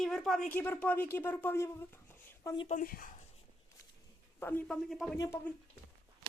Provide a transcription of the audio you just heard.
Кіберпавні, кіберпавні, кіберпавні, павні, павні. Павні, павні, павні, павні.